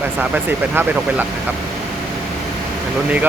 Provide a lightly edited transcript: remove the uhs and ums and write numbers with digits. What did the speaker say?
83 84 85 86 เป็นหลักนะครับ รุ่นนี้ก็